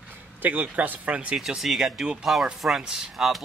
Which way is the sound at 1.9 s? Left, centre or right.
Centre.